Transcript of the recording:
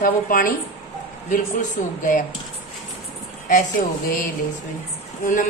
था वो पानी बिल्कुल सूख गया, ऐसे हो गए ये लेस में। उन्हें।